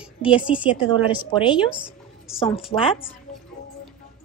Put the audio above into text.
17 dólares por ellos. Son flats.